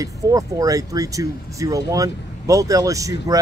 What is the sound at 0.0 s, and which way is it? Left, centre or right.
Speech, centre.